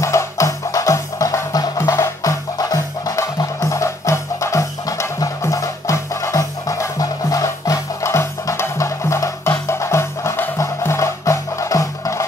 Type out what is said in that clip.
(no speech)